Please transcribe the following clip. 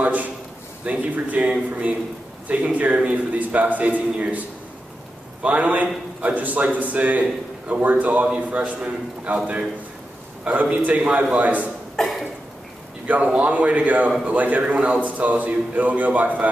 Much. Thank you for caring for me, taking care of me for these past 18 years. Finally, I'd just like to say a word to all of you freshmen out there. I hope you take my advice. You've got a long way to go, but like everyone else tells you, it'll go by fast.